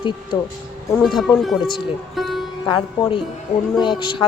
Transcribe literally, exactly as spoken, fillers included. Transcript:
অস্তিত্ব অনুধাবন করেছিলেন। তারপরেই অন্য এক।